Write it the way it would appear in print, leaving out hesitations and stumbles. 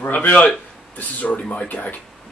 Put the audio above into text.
I'd be like, this is already my gag.